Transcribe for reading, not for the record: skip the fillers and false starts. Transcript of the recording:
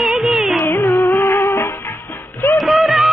రేగేను.